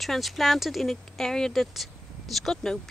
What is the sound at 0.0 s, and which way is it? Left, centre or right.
Speech, centre.